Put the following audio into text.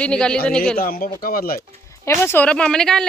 निघाली तर निघेल. आंबा पक्का वाजलाय. हे बघ, सौरभ मामाने काय आणलं?